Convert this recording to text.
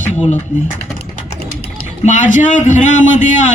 बोलत नाही. माझ्या घरामध्ये.